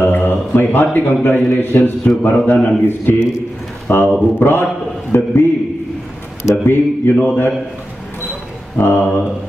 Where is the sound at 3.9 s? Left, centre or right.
Left.